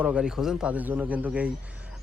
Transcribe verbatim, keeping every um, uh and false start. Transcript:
বড় গাড়ি খোঁজেন, তাদের জন্য কিন্তু এই।